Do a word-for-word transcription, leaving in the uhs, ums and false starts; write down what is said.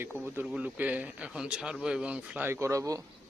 এই কবুতরগুলোকে এখন ছাড়বো এবং ফ্লাই করাবো।